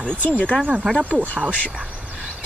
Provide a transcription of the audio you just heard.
子，禁止干饭盒它不好使啊。